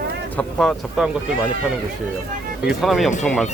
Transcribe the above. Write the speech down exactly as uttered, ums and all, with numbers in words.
잡화 잡다한 것들 많이 파는 곳이에요. 여기 사람이 엄청 많습니다.